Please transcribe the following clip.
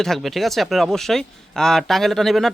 থাকবে, ঠিক আছে? আপনারা অবশ্যই আর টাঙ্গাইলেটা নেবেন না।